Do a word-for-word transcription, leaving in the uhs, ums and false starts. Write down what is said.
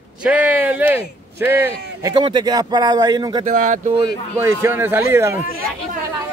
Chele, Chele. Es como te quedas parado ahí, nunca te vas a tu posición de salida.